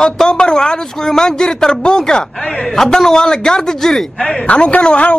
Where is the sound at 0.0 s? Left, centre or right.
Centre.